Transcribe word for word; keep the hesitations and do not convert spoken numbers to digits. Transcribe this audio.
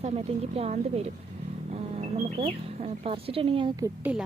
സമയത്ത് എനിക്ക് ഭ്രാന്ത് വരും. നമുക്ക് പറിച്ചിട്ടുണ്ടെങ്കിൽ അത് കിട്ടില്ല.